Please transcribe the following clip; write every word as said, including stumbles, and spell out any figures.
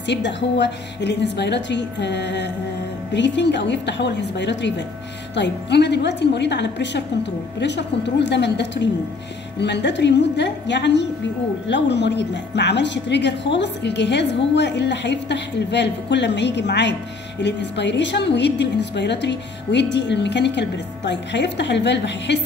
يبدا هو ال inspiratory breathing أو يفتح هو ال inspiratory valve. طيب أنا دلوقتي المريض على pressure control، pressure control ده mandatory mode. ال mandatory mode ده يعني بيقول لو المريض ما عملش trigger خالص، الجهاز هو اللي هيفتح ال valve كل ما يجي ميعاد ال inspiration ويدي ال inspiratory ويدي ال mechanical breath. طيب هيفتح ال valve هيحس.